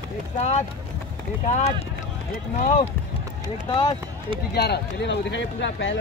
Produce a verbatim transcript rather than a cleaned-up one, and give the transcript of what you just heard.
एक सात, एक आठ, एक नौ, एक दस, एक ग्यारह। चलिए बाबू दिखाइए पूरा पहले।